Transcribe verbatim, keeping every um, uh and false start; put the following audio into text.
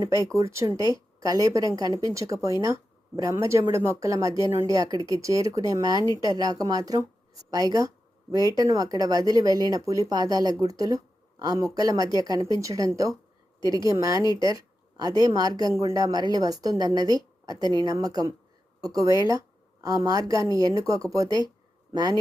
పై కూర్చుంటే కళేబరం కనిపించకపోయినా బ్రహ్మజముడు మొక్కల మధ్య నుండి అక్కడికి చేరుకునే మ్యానీటర్ రాక మాత్రం, పైగా వేటను అక్కడ వదిలి వెళ్ళిన పులి పాదాల గుర్తులు ఆ మొక్కల మధ్య కనిపించడంతో తిరిగి మ్యానీటర్ అదే మార్గం గుండా మరలి వస్తుందన్నది అతని నమ్మకం. ఒకవేళ ఆ మార్గాన్ని ఎన్నుకోకపోతే మ్యానీ.